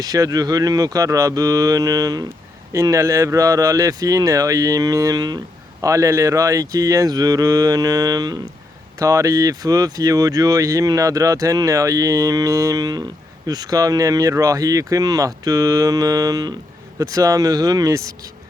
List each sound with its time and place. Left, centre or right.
0.0 s speech: right
2.9 s speech: right
5.8 s speech: right
9.0 s speech: right